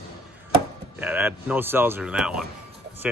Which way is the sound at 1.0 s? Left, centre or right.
Centre.